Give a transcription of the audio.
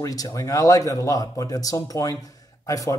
Storytelling. I like that a lot, but at some point I thought